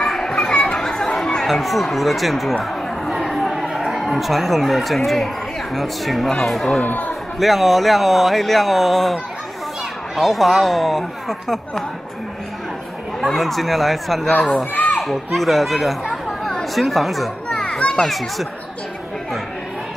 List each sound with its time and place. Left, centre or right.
0.0 s chatter: centre
3.2 s a sound: centre
5.8 s speech: centre
6.8 s speech: left
7.3 s speech: centre
13.2 s speech: centre
17.5 s children playing: centre
18.0 s speech: centre